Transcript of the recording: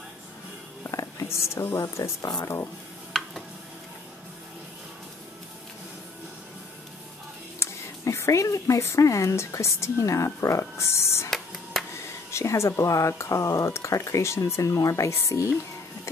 But I still love this bottle. My friend Christina Brooks, she has a blog called Card Creations and More by C. I